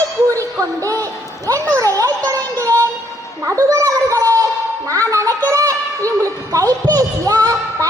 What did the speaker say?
கூறிக்கொண்டு என் உரையை தொடங்குகிறேன். நடுவர் அவர்களே, நான் நினைக்கிறேன் உங்களுக்கு கைபேசியை.